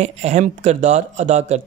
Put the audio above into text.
अहम किरदार अदा करते।